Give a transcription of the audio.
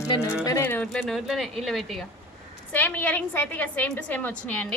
నోట్లోనే నోట్లోనే నోట్లోనే ఇలా పెట్టిగా same ear rings అయితే ఇక same to same వచ్చినాయండి.